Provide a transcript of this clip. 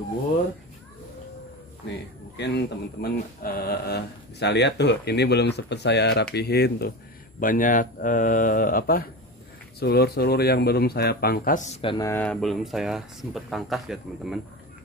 Subur. Nih, mungkin teman-teman bisa lihat tuh, ini belum sempat saya rapihin tuh. Banyak sulur-sulur yang belum saya pangkas karena belum saya sempat pangkas ya teman-teman.